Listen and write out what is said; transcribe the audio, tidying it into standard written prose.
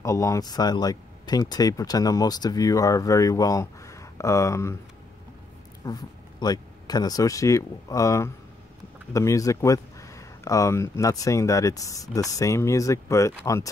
Alongside like Pink Tape, which I know most of you are very well like can associate the music with. Not saying that it's the same music, but on